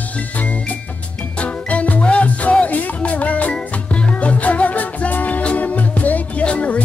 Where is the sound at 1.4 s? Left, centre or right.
Left.